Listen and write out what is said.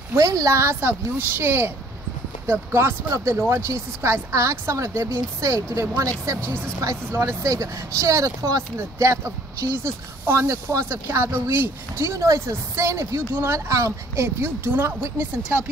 When last have you shared the gospel of the Lord Jesus Christ? Ask someone if they're being saved. Do they want to accept Jesus Christ as Lord and Savior? Share the cross and the death of Jesus on the cross of Calvary. Do you know it's a sin if you do not witness and tell people?